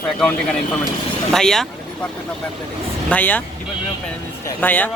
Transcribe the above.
Accounting and Information System. ভাইয়া? Department of Mathematics. ভাইয়া? Department of ভাইয়া?